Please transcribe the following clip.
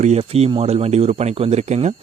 FE model வண்டி விற்பனைக்கு வந்திருக்குங்க.